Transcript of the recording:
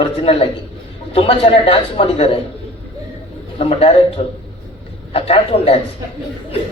Original ಆಗಿ ತುಂಬ ಚೆನ್ನಾಗಿ ಡ್ಯಾನ್ಸ್ ಮಾಡಿದ್ದಾರೆ ನಮ್ಮ ಡೈರೆಕ್ಟ್ರು, ಆ ಕಾರ್ಟೂನ್ ಡ್ಯಾನ್ಸ್.